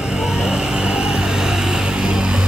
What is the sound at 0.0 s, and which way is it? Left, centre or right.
Vehicle, centre.